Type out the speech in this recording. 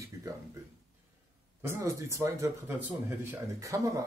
Gegangen bin. Das sind also die zwei Interpretationen. Hätte ich eine Kamera